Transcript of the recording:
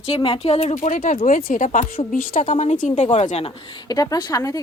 যে ম্যাটেরিয়ালের উপরে এটা রয়েছে, এটা 520 টাকা মানে চিন্তাই করা যায় না। এটা আপনার সামনে থেকে।